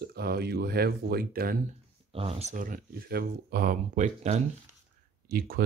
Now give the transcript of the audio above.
You have work done, you have work done equal.